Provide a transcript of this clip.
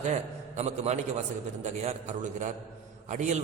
நமக்கு மாணிக்க வாசக பெருந்தகையார் அருளுகிறார். அடிகள்.